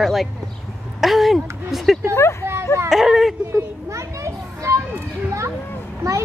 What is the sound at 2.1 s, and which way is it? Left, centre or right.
Speech, left.